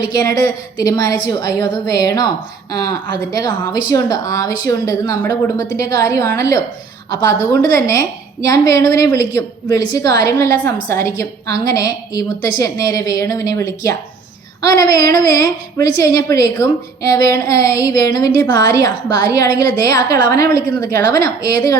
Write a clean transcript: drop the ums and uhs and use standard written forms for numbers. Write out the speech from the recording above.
വിളിക്കാനായിട്ട് തീരുമാനിച്ചു. അയ്യോ അത് വേണോ? അതിന്റെ ആവശ്യമുണ്ട്, ഇത് നമ്മുടെ കുടുംബത്തിന്റെ കാര്യമാണല്ലോ. അപ്പം അതുകൊണ്ട് തന്നെ ഞാൻ വേണുവിനെ വിളിക്കും, വിളിച്ച് കാര്യങ്ങളെല്ലാം സംസാരിക്കും. അങ്ങനെ ഈ മുത്തശ്ശൻ നേരെ വേണുവിനെ വിളിക്കുക. അങ്ങനെ വേണുവിനെ വിളിച്ചു കഴിഞ്ഞപ്പോഴേക്കും ഈ വേണുവിന്റെ ഭാര്യയാണെങ്കിൽ ദേ ആ കിളവനെ വിളിക്കുന്നത്. കിളവനോ? ഏത്?